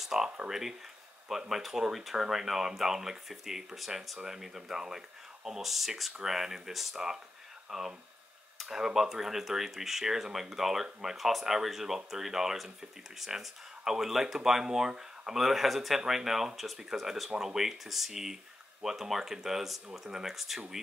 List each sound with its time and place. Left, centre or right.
0.0 s speech: centre